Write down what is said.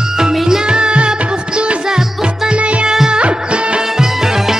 مینا پښتو زه پښتنه یم.